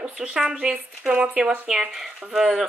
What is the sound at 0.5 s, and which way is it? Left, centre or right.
Speech, right.